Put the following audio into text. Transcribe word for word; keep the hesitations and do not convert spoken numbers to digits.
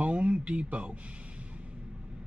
Home Depot.